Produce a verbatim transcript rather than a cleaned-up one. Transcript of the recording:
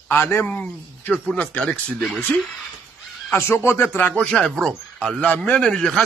Αν εμ ποιος που να θκιαλέξει, λέει μου εσύ, ας σου πω τετρακόσια ευρώ. Αλλά μένεν είχε χάσει.